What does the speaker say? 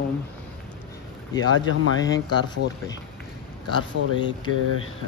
ये आज हम आए हैं कारफोर पे। कारफोर एक